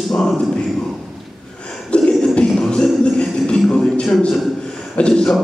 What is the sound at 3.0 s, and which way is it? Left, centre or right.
Music, left.